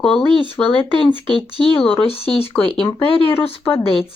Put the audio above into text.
Колись велетенське тіло Російської імперії розпадеться.